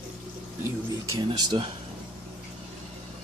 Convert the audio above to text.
UV canister.